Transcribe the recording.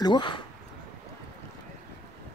حلوة.